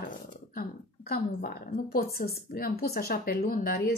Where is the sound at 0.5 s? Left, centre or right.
Left.